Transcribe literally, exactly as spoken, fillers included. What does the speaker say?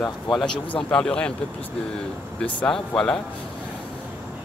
Voilà, je vous en parlerai un peu plus de, de ça, voilà.